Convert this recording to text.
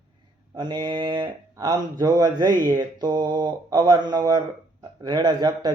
અને આમ જોવા જઈએ તો અવારનવાર રેડા ઝાપટા.